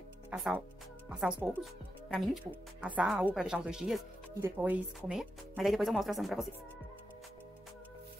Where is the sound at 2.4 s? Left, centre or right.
Centre.